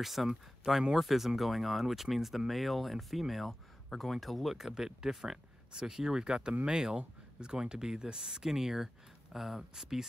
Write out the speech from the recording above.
There's some dimorphism going on, which means the male and female are going to look a bit different. So here we've got the male is going to be this skinnier species.